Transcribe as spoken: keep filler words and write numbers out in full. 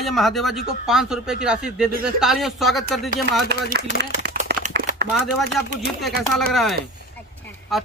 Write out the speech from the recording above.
महादेवा जी को पाँच सौ रुपए की राशि दे दीजिए। तालियां स्वागत कर दीजिए महादेवा जी के लिए। महादेवा जी, आपको जीत के कैसा लग रहा है? अच्छा।